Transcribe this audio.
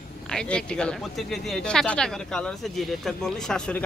আর একটি কালার, প্রত্যেকটা এটা চারটে করে কালার আছে। যে রেট থাকবে অনলি 700 টাকা।